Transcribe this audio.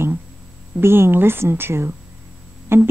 Being listened to, and